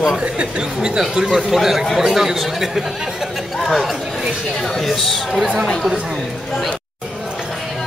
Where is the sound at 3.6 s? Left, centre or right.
Centre.